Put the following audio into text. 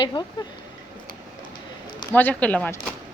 হোক, মজা করলাম আর কি।